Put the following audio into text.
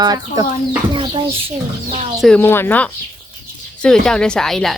สาคร เราไปสื่อเบา สื่อม่วนเนาะ สื่อเจ้าได้สายละ